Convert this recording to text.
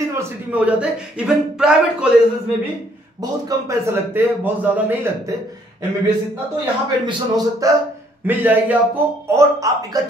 University में हो जाते हैं, even private colleges में भी बहुत कम पैसे लगते हैं, बहुत ज्यादा नहीं लगते एमबीबीएस इतना। तो यहाँ पे एडमिशन हो सकता है, मिल जाएगी आपको और आप एक।